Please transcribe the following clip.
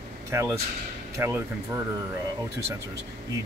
Catalytic converter, O2 sensors,